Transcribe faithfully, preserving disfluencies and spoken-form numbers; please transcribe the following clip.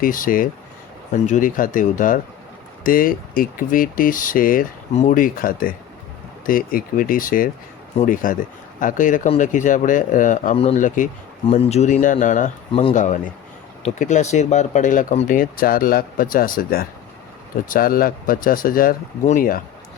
Share મંજૂરી ખાતે ઉધાર, તે ઇક્વિટી શેર મૂડી ખાતે, તે ઇક્વિટી શેર મૂડી ખાતે. આ કઈ રકમ લખી છે આપણે? આમનોંધ લખી, મંજૂરીના નાણાં મંગાવવાની. તો કેટલા શેર બહાર પાડેલા કંપનીએ? ચાર લાખ પચાસ હજાર. તો ચાર લાખ પચાસ હજાર ગુણ્યા.